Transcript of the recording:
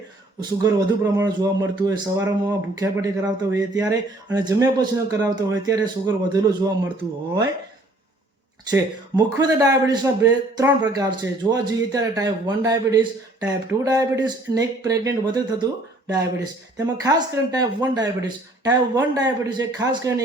Sugar વધુ પ્રમાણમાં જોવા મળતું હોય. સવારમાં ભૂખ્યા પેટે કરાવતા હોય ત્યારે અને જમ્યા પછી ન કરાવતો હોય ત્યારે સુગર વધેલું જોવા મળતું હોય છે. મુખ્યત્વે ડાયાબિટીસના બે ત્રણ પ્રકાર છે. જોવા જઈએ ત્યારે type 1 diabetes, type 2 diabetes અને એક પ્રેગ્નન્ટ વધુ થતું ડાયાબિટીસ. તેમાં ખાસ કરીને type 1 diabetes. Type 1 diabetes એ ખાસ કરીને.